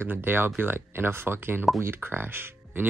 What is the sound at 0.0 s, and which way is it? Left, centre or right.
Speech, right.